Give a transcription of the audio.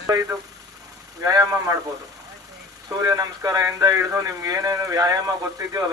ಇದು ವ್ಯಾಯಾಮ ಮಾಡ್ಬೋದು. ಸೂರ್ಯ ನಮಸ್ಕಾರ ಇಂದ ಹಿಡಿದು ನಿಮ್ಗೆ ಏನೇನು ವ್ಯಾಯಾಮ ಗೊತ್ತಿದೆಯೋ.